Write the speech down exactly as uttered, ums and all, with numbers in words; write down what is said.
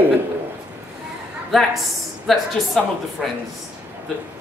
That's, that's just some of the friends that